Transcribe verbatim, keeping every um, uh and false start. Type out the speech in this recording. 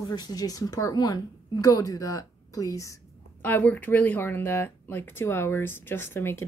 Versus Jason Part one. Go do that, please. I worked really hard on that, like two hours, just to make it.